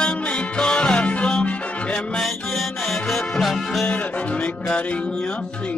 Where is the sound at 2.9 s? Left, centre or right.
Centre.